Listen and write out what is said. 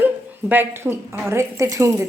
Bag ठेवून, अरे ते ठेवून दे.